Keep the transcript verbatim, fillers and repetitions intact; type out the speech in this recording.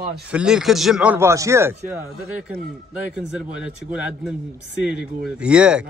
في الليل كتجمعوا ال bâche ياك؟ دغيا كن دغيا كنزربوا على هادشي، يقول عندنا مسير يقول. ياك.